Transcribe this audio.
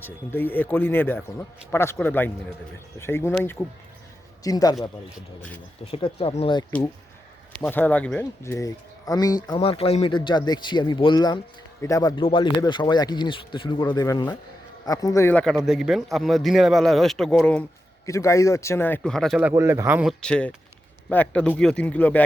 কিন্তু এই কলি নেবে এখনও, পাটাস করে ব্লাইন্ড মেরে দেবে। তো সেইগুলোই খুব চিন্তার ব্যাপার এইসব জায়গাগুলো। তো সেক্ষেত্রে আপনারা একটু মাথায় রাখবেন যে আমি আমার ক্লাইমেটের যা দেখছি আমি বললাম, এটা আবার গ্লোবালি ভেবে সবাই একই জিনিস করতে শুরু করে দেবেন না। আপনাদের এলাকাটা দেখবেন, আপনার দিনের বেলা যথেষ্ট গরম, কিছু গাড়ি যাচ্ছে না, একটু হাঁটাচলা করলে ঘাম হচ্ছে, বা একটা 2 kilo 3 kilo bag.